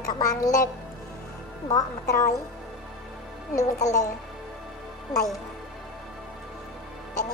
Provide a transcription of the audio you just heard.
ក៏បានលើកបកមកក្រោយដួលទៅលើដី។ ពេលនេះ។